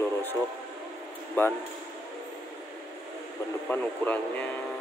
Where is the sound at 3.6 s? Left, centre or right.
Centre.